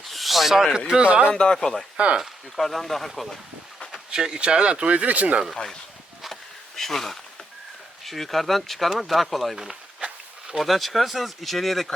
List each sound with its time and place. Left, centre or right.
0.0 s a sound: centre
0.9 s speech: right
1.3 s speech: left
1.5 s speech: centre
4.1 s speech: centre
4.9 s speech: right
6.7 s speech: centre
10.0 s a sound: right
10.6 s speech: centre